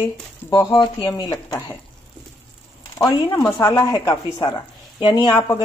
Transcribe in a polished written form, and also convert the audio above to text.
बहुत यमी लगता है। और ये ना मसाला है काफ़ी सारा, यानी आप अगर